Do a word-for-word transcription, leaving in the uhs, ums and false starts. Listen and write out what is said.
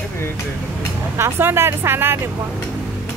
Langsung dari sana dibuang.